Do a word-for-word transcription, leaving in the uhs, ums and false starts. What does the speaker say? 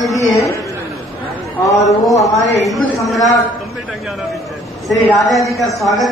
भी है और वो हमारे हिंदू सम्राट श्री राजा जी का स्वागत।